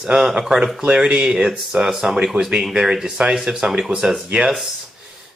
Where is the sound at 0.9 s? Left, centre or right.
Right.